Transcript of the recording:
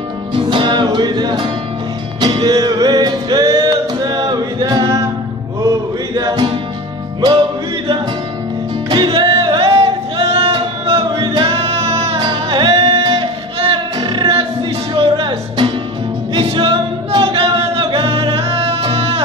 წავიდა კიდევ ერთხელ წავიდა, მოვიდა, მოვიდა კიდევ ერთხელ მოვიდა. ეხლა რას იშორას ისო.